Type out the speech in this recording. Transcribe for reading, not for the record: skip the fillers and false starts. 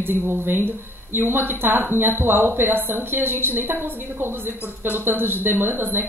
Desenvolvendo, e uma que está em atual operação que a gente nem está conseguindo conduzir pelo tanto de demandas, né?